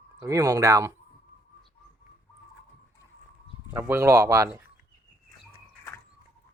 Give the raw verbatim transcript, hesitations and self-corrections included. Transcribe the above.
มีหมองดาม แล้วเบิ่งล้อบาดนี่